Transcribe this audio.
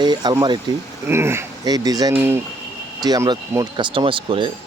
এই আলমারিটি, এই ডিজাইনটি আমরা মোট কাস্টমাইজ করে।